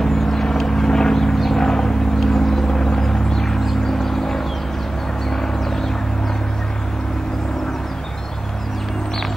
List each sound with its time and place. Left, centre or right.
0.0 s vehicle: centre
1.3 s vehicle: centre
1.6 s vehicle: centre